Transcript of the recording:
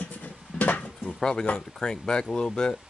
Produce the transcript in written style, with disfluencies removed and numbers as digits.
So we're probably going to have to crank back a little bit.